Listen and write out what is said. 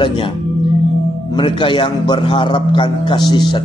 Mereka yang berharapkan kasih.